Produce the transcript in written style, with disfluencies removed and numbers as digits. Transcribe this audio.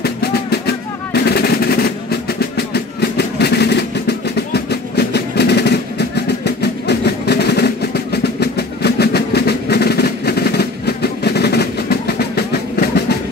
(no speech)